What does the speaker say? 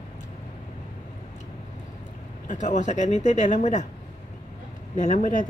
Akak WhatsApp kat ni dah lama dah. Dah lama dah.